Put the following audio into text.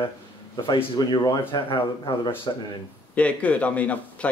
the faces when you arrived. How the rest settling in? Yeah, good. I mean, I've played.